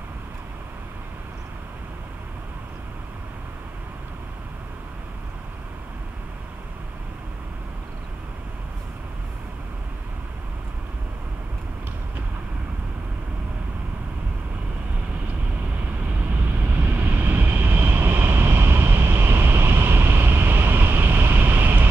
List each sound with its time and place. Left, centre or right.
16.4 s vehicle: right